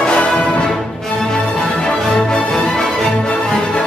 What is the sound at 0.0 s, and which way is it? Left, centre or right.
Music, left.